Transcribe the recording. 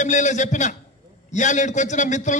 అసెంబ్లీలో చెప్పిన, ఇవాళ ఇక్కడికి వచ్చిన మిత్రులు.